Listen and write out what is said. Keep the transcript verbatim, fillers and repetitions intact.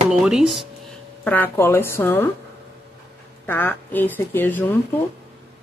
Flores pra coleção, tá? Esse aqui é junto.